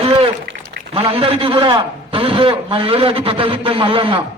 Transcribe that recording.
మనందరికీ కూడా తెలుసు, మన ఏరియాకి పెద్ద దిక్కు మల్లన్న.